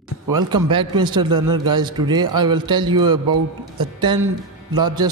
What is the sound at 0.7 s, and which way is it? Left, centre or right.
A man's voice, centre.